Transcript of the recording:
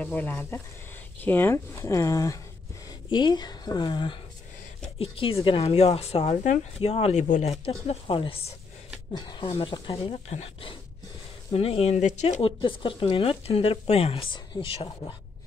Bo'ladi. Keyin 200 gramm yog' soldim. Yog'li bo'ladi, xudo xohlasa. Xamirni qaranglar qanaqa. Buni endichi 30-40 minut tindirib qo'yamiz inshaalloh.